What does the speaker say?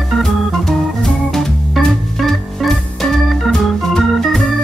(no speech)